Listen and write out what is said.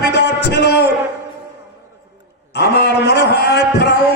দাবিদার ছিল। আমার মনে হয় ফেরাউন।